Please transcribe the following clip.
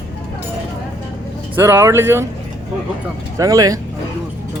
Sir, आवडले जेवण? चांगलं आहे.